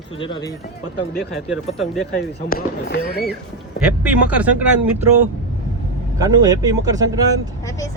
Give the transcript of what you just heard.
જેનાથી પતંગ દેખાય. અત્યારે પતંગ દેખાય એવી સંભાવના છે નહીં. હેપી મકર સંક્રાંત મિત્રો. કાનુ, હેપી મકર સંક્રાંત. હેપી.